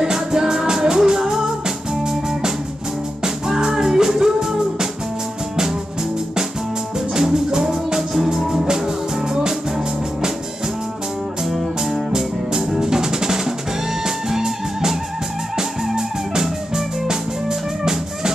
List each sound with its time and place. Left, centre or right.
0.0 s music: right
3.4 s music: centre
7.2 s music: centre
11.5 s music: centre